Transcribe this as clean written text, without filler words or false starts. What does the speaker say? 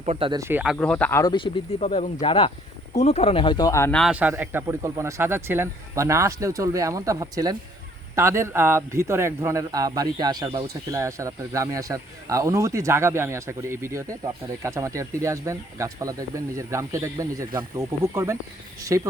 পর তাদের সেই আগ্রহটা আরও বেশি বৃদ্ধি পাবে এবং যারা কোনো কারণে হয়তো না আসার একটা পরিকল্পনা সাজাচ্ছিলেন বা না আসলেও চলবে এমনটা ভাবছিলেন, তাদের ভিতরে এক ধরনের বাড়িতে আসার বা উছাখিলায় আসার, আপনার গ্রামে আসার অনুভূতি জাগাবে আমি আশা করি এই ভিডিওতে। তো আপনারা এই কাঁচামাটিয়ার তীরে আসবেন, গাছপালা দেখবেন, নিজের গ্রামকে দেখবেন, নিজের গ্রামকে উপভোগ করবেন। সেই।